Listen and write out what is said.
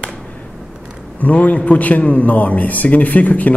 No input nome, significa que